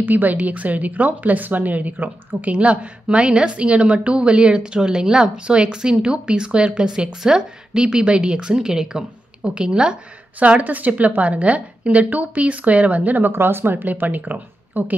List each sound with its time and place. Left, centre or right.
0.0 s a woman's voice: right
2.5 s a woman's voice: right
10.4 s a woman's voice: right
13.3 s speech: right